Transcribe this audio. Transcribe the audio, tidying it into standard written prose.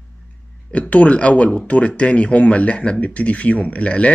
الطور الأول والطور الثاني هما اللي إحنا بنبتدي فيهم العلاج.